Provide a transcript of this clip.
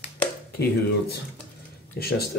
Kihűlt, és ezt